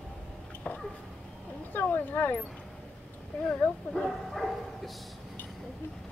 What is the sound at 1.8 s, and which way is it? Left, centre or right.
Speech, left.